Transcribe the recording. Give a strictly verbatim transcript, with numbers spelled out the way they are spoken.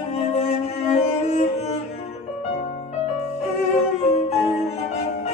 (no speech)